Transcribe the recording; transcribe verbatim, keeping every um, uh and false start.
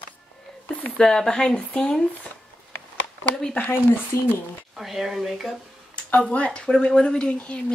This is the behind the scenes. What are we behind the scening? Our hair and makeup. Of what? What are we what are we doing here?